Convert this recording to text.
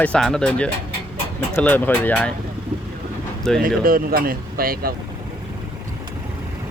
สารนะเดินเยอะ เมทัลเลอร์ไม่ค่อยจะย้าย เดินอย่างเดียว อันนี้ก็เดินเหมือนกันนี่ไปกับ